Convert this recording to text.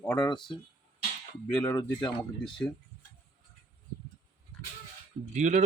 Order আছে, BLRO যেটা আমাকে দিচ্ছে। বিএলআরও।